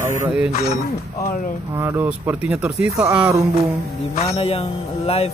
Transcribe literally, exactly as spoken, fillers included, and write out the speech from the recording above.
Aura Angel. Aduh. Aduh, sepertinya tersisa Arun, Bung. Di mana yang live?